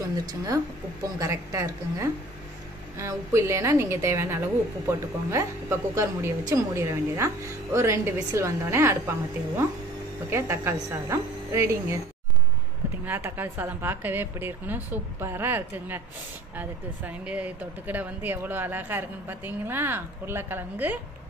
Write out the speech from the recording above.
வந்துச்சுங்க. உப்பும் கரெக்டாக இருக்குங்க. உப்பு இல்லைன்னா நீங்கள் தேவையான அளவு உப்பு போட்டுக்கோங்க. இப்போ குக்கர் மூடியை வச்சு மூடிட வேண்டியதான். ஒரு 2 விசில் வந்தோடனே அடுப்பு அமர்த்திடுவோம். ஓகே, தக்காளி சாதம் ரெடிங்க. பார்த்தீங்களா, தக்காளி சாதம் பார்க்கவே எப்படி இருக்குன்னு சூப்பராக இருக்குங்க. அதுக்கு சைடு தொட்டுக்கிட வந்து எவ்வளோ அழகாக இருக்குன்னு பார்த்தீங்களா. உருளைக்கிழங்கு.